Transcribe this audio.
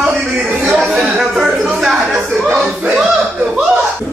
I don't even need to see that shit. Turn to the side. That shit don't fit.